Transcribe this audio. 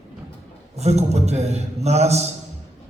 Викупити нас.